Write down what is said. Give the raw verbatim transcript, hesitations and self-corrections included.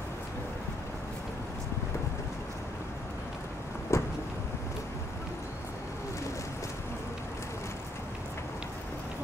(no speech)